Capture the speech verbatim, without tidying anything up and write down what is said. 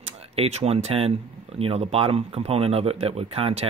H one ten, you know, the bottom component of it that would contact.